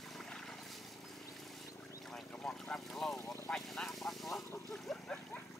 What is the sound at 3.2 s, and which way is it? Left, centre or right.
Vehicle, left.